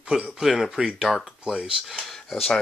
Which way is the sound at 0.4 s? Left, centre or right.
Centre.